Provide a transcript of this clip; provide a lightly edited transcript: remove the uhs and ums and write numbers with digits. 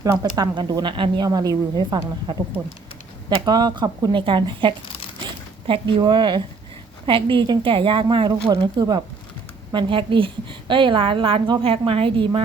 ลองไปตำกันดูนะ อันนี้เอามารีวิวให้ฟังนะคะทุกคน แต่ก็ขอบคุณในการแพ็ค แพ็คดีเวอร์ แพ็คดีจนแกะยากมากทุกคนก็คือแบบ มันแพ็คดี เอ้ยร้านเขาแพ็คมาให้ดีมาก